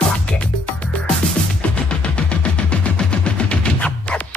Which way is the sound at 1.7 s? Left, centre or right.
Left.